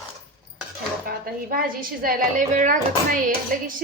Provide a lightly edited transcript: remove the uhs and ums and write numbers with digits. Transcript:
हे बघा, आता ही भाजी शिजायला लय वेळ लागत नाहीये, लगेच.